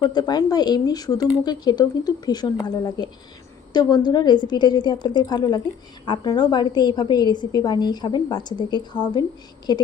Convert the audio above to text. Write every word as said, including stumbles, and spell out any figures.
করতে পারেন বা এমনি শুধু মুখে খেতেও কিন্তু ভীষণ ভালো লাগে। তো বন্ধুরা, রেসিপিটা যদি আপনাদের ভালো লাগে, আপনারাও বাড়িতে এইভাবে এই রেসিপি বানিয়ে খাবেন, বাচ্চাদেরকে খাওয়াবেন, খেতে।